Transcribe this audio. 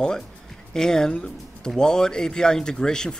Wallet, and the Wallet API integration.